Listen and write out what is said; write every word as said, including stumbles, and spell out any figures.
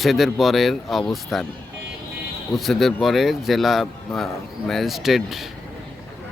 উচ্ছেদের পরের অবস্থান। উচ্ছেদের পরে জেলা ম্যাজিস্ট্রেট।